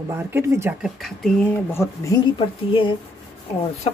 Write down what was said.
Market में जाकर खाते हैं, बहुत महंगी पड़ती है और सब।